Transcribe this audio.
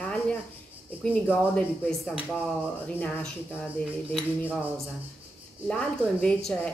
Italia e quindi gode di questa un po' rinascita dei vini rosa. L'altro invece